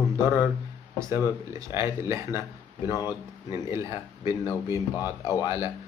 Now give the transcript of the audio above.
ضرر بسبب الإشاعات اللي إحنا بنقعد ننقلها بيننا وبين بعض أو على.